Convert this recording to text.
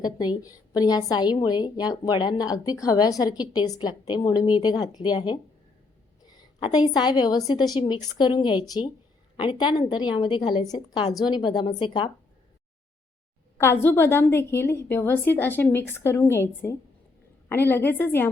नाही, पण ह्या साईमुळे या वड्यांना अगदी खव्यासारखी टेस्ट लागते, म्हणून मी इथे घातली आहे. आता ही साय व्यवस्थित अशी मिक्स करून घ्यायची आणि त्यानंतर यामध्ये घालायचे काजू आणि बदामाचे काप. काजू बदाम देखील व्यवस्थित असे मिक्स करून घ्यायचे आणि लगेचच या.